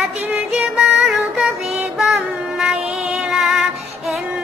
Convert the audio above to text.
الجبال كثيبا مهيلا.